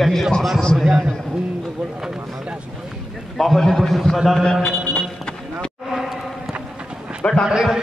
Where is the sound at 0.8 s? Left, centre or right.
Centre.